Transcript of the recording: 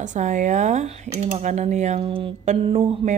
Saya, ini makanan yang penuh.